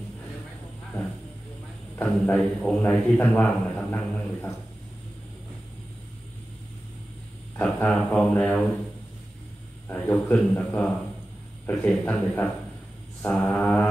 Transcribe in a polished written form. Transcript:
ท่านใดองค์ใดที่ท่านว่างนะครับ นั่งเลยครับ ครับถ้าพร้อมแล้ว ยกขึ้นแล้วก็ ประเคนท่านเลยครับ สา